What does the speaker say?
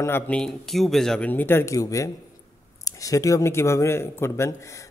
আপনি কিউবে যাবেন, মিটার কিউবে, সেটিও আপনি কিভাবে করবেন?